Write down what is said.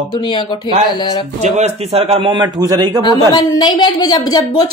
दुनिया को ठेका ले रखो। जबरदस्ती सरकार मुंह में ठूस रही का बोतल? नहीं बेच, जब वो।